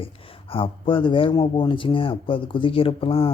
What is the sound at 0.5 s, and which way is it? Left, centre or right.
Speech, left.